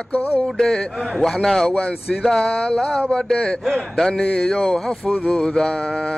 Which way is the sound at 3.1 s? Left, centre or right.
Centre.